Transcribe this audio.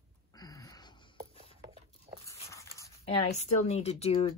And I still need to do